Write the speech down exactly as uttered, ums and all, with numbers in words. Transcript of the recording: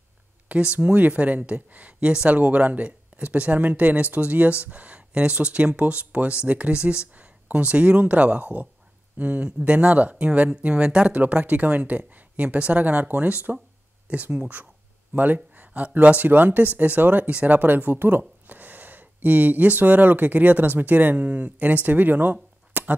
Que es muy diferente y es algo grande, especialmente en estos días, en estos tiempos pues de crisis, conseguir un trabajo de nada, inventártelo prácticamente y empezar a ganar con esto es mucho, ¿vale? Lo ha sido antes, es ahora y será para el futuro. Y, y eso era lo que quería transmitir en, en este vídeo, ¿no? A